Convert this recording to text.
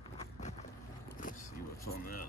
Let's see what's on the other.